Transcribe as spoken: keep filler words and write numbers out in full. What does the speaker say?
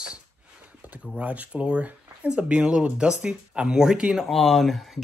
But the garage floor ends up being a little dusty. I'm working on